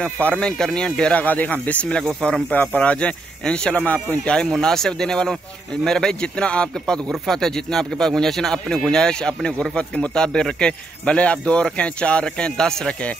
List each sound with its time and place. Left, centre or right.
0.0 s speech: centre
1.2 s speech: left